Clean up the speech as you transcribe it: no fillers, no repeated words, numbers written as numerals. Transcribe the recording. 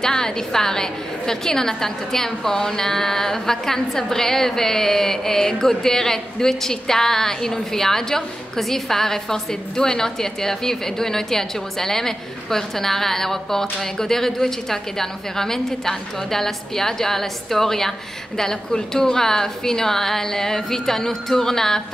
Di fare, per chi non ha tanto tempo, una vacanza breve e godere due città in un viaggio, così fare forse due notti a Tel Aviv e due notti a Gerusalemme, poi tornare all'aeroporto e godere due città che danno veramente tanto, dalla spiaggia alla storia, dalla cultura fino alla vita notturna.